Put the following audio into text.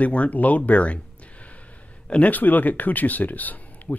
They weren't load-bearing. And next we look at Kutchicetus, which